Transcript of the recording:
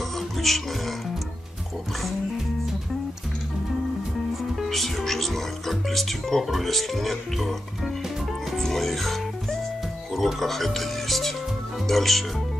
Обычная кобра. Все уже знают, как плести кобру. Если нет, то в моих уроках это есть. Дальше.